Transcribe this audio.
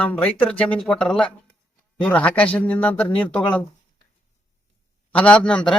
ನಮ್ಮ ರೈತರ ಜಮೀನ್ ಕೊಟ್ಟಾರಲ್ಲ, ಇವ್ರು ಆಕಾಶದಿಂದ ಅಂತ ನೀರ್ ತಗೊಳಲ್ಲ. ಅದಾದ ನಂತರ.